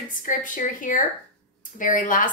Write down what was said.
Scripture here, very last.